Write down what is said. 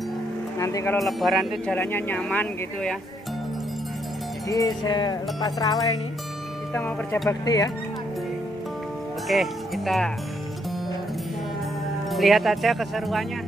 Nanti kalau lebaran itu jalannya nyaman gitu ya. Jadi saya lepas rawa ini, kita mau kerja bakti ya. Oke, kita lihat aja keseruannya.